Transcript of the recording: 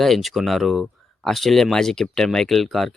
ఎంచుకున్నారు. ఆస్ట్రేలియా మాజీ captain Michael Clark.